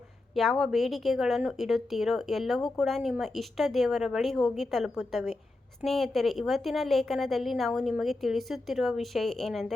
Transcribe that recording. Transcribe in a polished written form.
ಯಾವ ಬೇಡಿಕೆಗಳನ್ನು ಇಡುತ್ತೀರೋ ಎಲ್ಲವೂ ಕೂಡ ನಿಮ್ಮ ಇಷ್ಟ ದೇವರ ಬಳಿ ಹೋಗಿ ತಲುಪುತ್ತವೆ. ಸ್ನೇಹಿತರೆ, ಇವತ್ತಿನ ಲೇಖನದಲ್ಲಿ ನಾವು ನಿಮಗೆ ತಿಳಿಸುತ್ತಿರುವ ವಿಷಯ ಏನೆಂದರೆ.